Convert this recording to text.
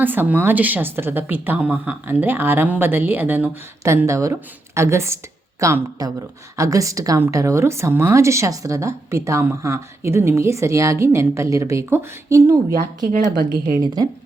ಸಮಾಜಶಾಸ್ತ್ರದ ಪಿತಾಮಹ ಅಂದರೆ ಆರಂಭದಲ್ಲಿ ಅದನ್ನು ತಂದವರು ಅಗಸ್ಟ್ ಕಾಮ್ಟ್ ಅವರು. ಅಗಸ್ಟ್ ಕಾಮ್ಟರವರು ಸಮಾಜಶಾಸ್ತ್ರದ ಪಿತಾಮಹ. ಇದು ನಿಮಗೆ ಸರಿಯಾಗಿ ನೆನಪಲ್ಲಿರಬೇಕು. ಇನ್ನು ವ್ಯಾಖ್ಯೆಗಳ ಬಗ್ಗೆ ಹೇಳಿದರೆ.